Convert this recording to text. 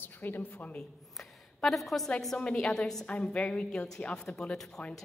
Freedom for me. But of course, like so many others, I'm very guilty of the bullet point.